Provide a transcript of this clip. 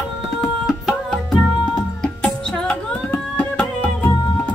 সাগর।